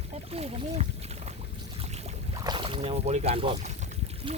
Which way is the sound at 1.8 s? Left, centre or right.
Right.